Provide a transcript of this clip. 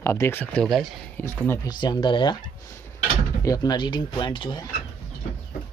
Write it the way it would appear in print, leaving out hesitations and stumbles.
आप देख सकते हो गाइस, इसको मैं फिर से अंदर आया, ये अपना रीडिंग पॉइंट जो है।